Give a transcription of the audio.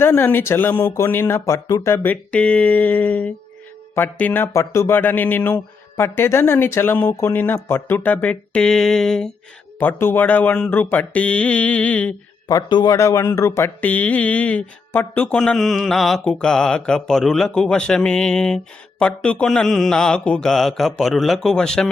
దనని చలము కొనిన పట్టుట బెట్టే, పట్టిన పట్టుబడని నిన్ను పట్టెదనని చలము కొనిన పట్టుట బెట్టే. పట్టువడవండ్రు పట్టి, పట్టువడవండ్రు పట్టి, పట్టుకొనన్నాకు కాక పరులకు వశమే, పట్టుకొనన్నాకు గాక పరులకు వశమే.